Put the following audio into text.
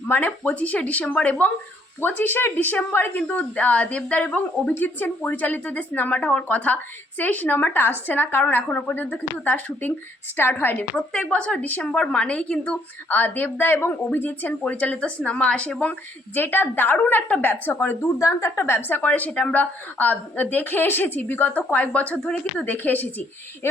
মানে 25শে ডিসেম্বর। এবং 25শে ডিসেম্বর কিন্তু দেবদার এবং অভিজিৎ সেন পরিচালিত যে সিনেমাটা হওয়ার কথা, সেই সিনেমাটা আসছে না, কারণ এখনও পর্যন্ত কিন্তু তার শুটিং স্টার্ট হয়নি। প্রত্যেক বছর ডিসেম্বর মানেই কিন্তু দেবদা এবং অভিজিৎ সেন পরিচালিত সিনেমা আসে এবং যেটা দারুণ একটা ব্যবসা করে, দুর্দান্ত একটা ব্যবসা করে, সেটা আমরা দেখে এসেছি, বিগত কয়েক বছর ধরে কিন্তু দেখে এসেছি।